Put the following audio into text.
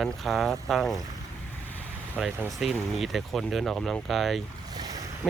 านค้าตั้ง อะไรทั้งสิ้นมีแต่คนเดินออกกำลังกาย